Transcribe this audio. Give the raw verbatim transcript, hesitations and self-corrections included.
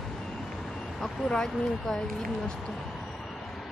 Аккуратненькая, видно, что.